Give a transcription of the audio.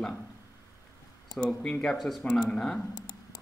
So queen captures பண்ணாங்கன்னா.